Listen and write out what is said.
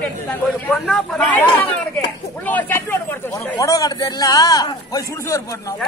ஒரு பொண்ணா உள்ள ஒரு சட்டி போட உனக்கு புடவை கட்ட தெரியல, போய் சுடுசோறு போடணும்.